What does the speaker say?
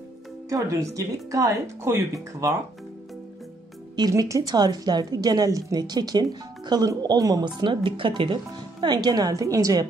Gördüğünüz gibi gayet koyu bir kıvam. İrmikli tariflerde genellikle kekin kalın olmamasına dikkat edin. Ben genelde ince yaparım.